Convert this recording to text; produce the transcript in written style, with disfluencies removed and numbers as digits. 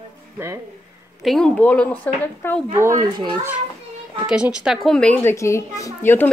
né? Tem um bolo, eu não sei onde é que tá o bolo, gente. É que a gente tá comendo aqui. E eu tô